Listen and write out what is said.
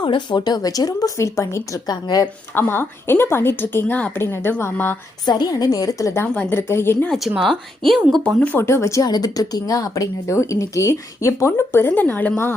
Photo வச்சு ரொம்ப feel பண்ணிட்டு இருக்காங்க. அம்மா என்ன பண்ணிட்டு இருக்கீங்க அப்படின்னது, வாமா சரியான நேரத்துல தான் வந்திருக்க, என்ன ஆச்சுமா, ஏன் உங்க பொண்ணு ஃபோட்டோ வச்சு அழுதுட்டு இருக்கீங்க அப்படின்னதும், இன்னைக்கு என் பொண்ணு பிறந்த நாளுமா.